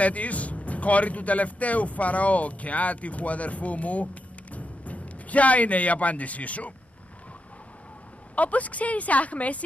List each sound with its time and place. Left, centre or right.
0.0 s speech: left
8.4 s a woman's voice: left